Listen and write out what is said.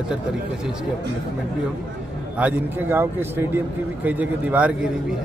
बेहतर तरीके से इसकी अपलिफ्टमेंट भी होगी। आज इनके गांव के स्टेडियम की भी कई जगह दीवार गिरी हुई है।